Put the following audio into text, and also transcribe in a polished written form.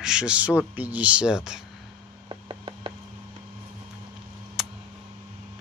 650.